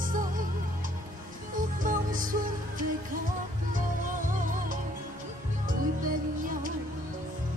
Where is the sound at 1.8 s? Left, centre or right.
Right.